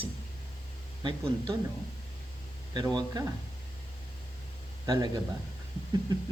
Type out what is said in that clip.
May punto, no? Pero wag ka. Talaga ba?